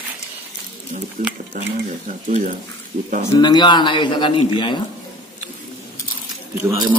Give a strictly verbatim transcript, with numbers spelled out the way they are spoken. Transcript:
Itu pertama ya satu ya utama. Seneng ya anak wis tekan India ya. Didongake.